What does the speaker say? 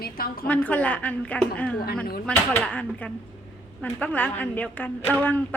ไม่ต้องของ มันคนละอันกัน ของครูอันนู้น มันคนละอันกัน มันต้องล้างอันเดียวกัน ระวัง